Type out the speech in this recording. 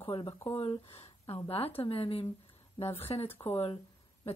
קול בקול, ארבעת המ"מים, מאבחנת קול.